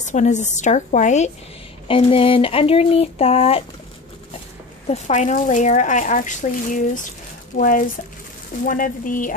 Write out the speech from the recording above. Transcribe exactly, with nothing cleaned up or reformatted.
This one is a stark white. And then underneath that, the final layer I actually used was one of the